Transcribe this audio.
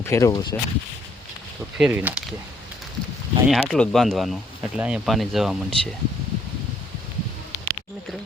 ફેરવવું છે તો ફેરવી નાખીએ. અહીંયા આટલું જ બાંધવાનું, એટલે અહીંયા પાણી જવા માંડશે. મિત્રો.